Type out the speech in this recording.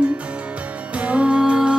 Ko.